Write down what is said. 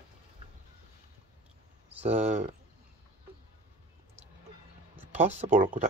So, it's possible I could